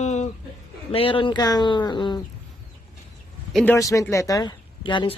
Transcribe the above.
Mayroon kang endorsement letter galing sa